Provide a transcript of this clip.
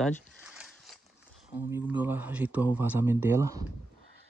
Um amigo meu lá ajeitou o vazamento dela.